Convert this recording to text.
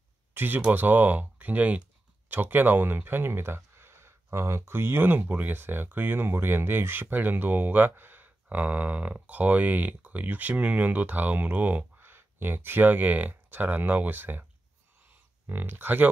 뒤집어서 굉장히 적게 나오는 편입니다. 그 이유는 모르겠어요. 그 이유는 모르겠는데 68년도가 거의 그 66년도 다음으로, 예, 귀하게 잘 안 나오고 있어요. 가격.